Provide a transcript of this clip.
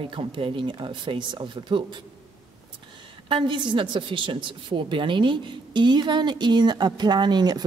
Compelling face of the Pope. And this is not sufficient for Bernini. Even in planning the